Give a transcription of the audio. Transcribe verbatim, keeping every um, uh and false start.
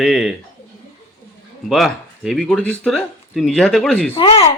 এ বাহ, হেভি করেছিস তোরা, তুই নিজে হাতে করেছিস? হ্যাঁ।